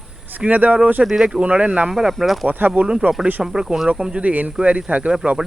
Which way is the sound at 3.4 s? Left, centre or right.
Centre.